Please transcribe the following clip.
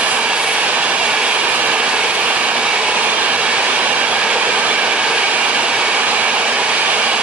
(no speech)